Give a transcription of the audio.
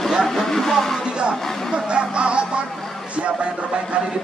Yang ke-23 FA Open. Siapa yang terbaik kali ini?